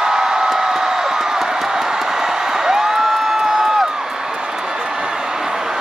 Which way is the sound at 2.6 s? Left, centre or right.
Centre.